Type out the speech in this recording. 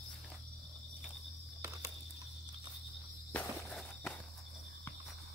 (no speech)